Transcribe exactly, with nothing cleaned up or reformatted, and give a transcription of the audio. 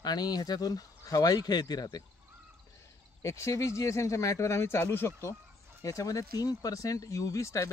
आणि ह्याच्यातून हवाही खेळती राहते. एकशे वीस जी एस एमच्या मॅटवर आम्ही चालू शकतो. याच्यामध्ये तीन percent U V.